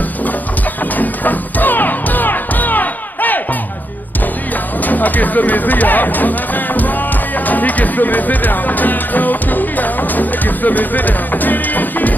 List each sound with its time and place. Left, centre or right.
0.9 s music: left
4.8 s speech: left